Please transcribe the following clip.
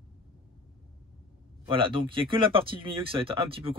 Voilà, donc il n'y a que la partie du milieu que ça va être un petit peu